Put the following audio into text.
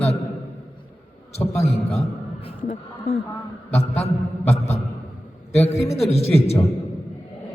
나 첫 방인가? 막방. 막방? 막방. 내가 Criminal 2주 했죠?